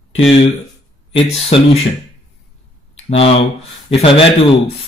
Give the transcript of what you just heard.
to its solution. Now, if I were to